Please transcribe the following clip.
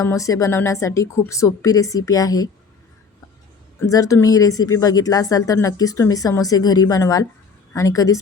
समोसे बनवण्यासाठी खूप सोपी रेसिपी आहे. जर तुम्ही ही रेसिपी बघितला असाल तर नक्कीच तुम्ही समोसे घरी बनवाल आणि कधीच.